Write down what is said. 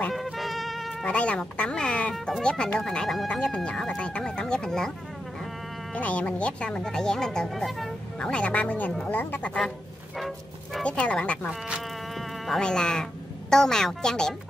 Bạn. Và đây là một tấm cũng ghép hình luôn. Hồi nãy bạn mua tấm ghép hình nhỏ và đây tấm ghép hình lớn. Đó. Cái này mình ghép sao mình có thể dán lên tường cũng được. Mẫu này là 30.000, mẫu lớn rất là to. Tiếp theo là bạn đặt một bộ này là tô màu trang điểm.